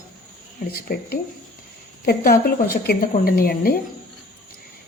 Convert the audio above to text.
మడిచిపెట్టి పెద్ద ఆకులు కొంచెం కిందకు ఉండనియండి.